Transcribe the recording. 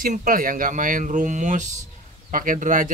Simple ya, nggak main rumus pakai derajat.